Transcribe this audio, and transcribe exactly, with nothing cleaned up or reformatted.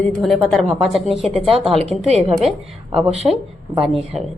যদি ধনে পাতার ভাপা চাটনি খেতে চাও তাহলে কিন্তু এভাবে অবশ্যই বানিয়ে খাবে।